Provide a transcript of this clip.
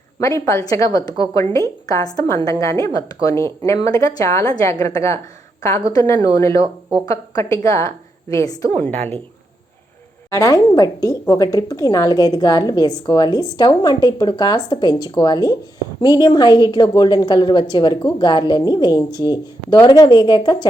మరి పల్చగా వత్తుకోకండి, కాస్త మందంగానే వత్తుకొని నెమ్మదిగా చాలా జాగ్రత్తగా కాగుతున్న నూనెలో ఒక్కొక్కటిగా వేస్తూ ఉండాలి. కడాయిని బట్టి ఒక ట్రిప్కి 4-5 గారెలు వేసుకోవాలి. స్టవ్ మంట ఇప్పుడు కాస్త పెంచుకోవాలి. మీడియం హై హీట్లో గోల్డెన్ కలర్ వచ్చే వరకు గారెలన్నీ వేయించి దోరగా వేగాక.